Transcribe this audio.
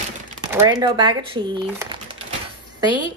Rando bag of cheese. Think.